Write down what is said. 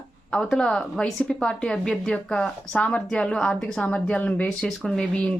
అవతల YCP party అభ్యర్థి యొక్క సామర్థ్యాలు, ఆర్థిక సామర్థ్యాలను బేస్ చేసుకుని మేబీ.